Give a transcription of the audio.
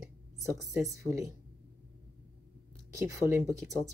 Successfully. Keep following Bukky Talks.